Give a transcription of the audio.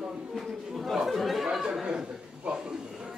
Dobrze, 20 wyjątek.